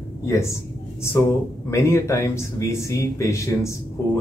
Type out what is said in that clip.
Yes. So many a times we see patients who